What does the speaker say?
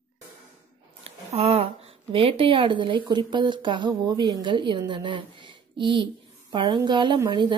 ஆ. வேட்டையாடுதலை குறிப்பதற்காக ஓவியங்கள் இருந்தன. இ. பழங்கால மனிதன்.